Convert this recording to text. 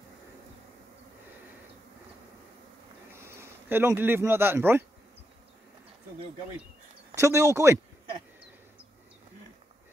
How long do you leave them like that then, Brian? Till they all go in. Till they all go in?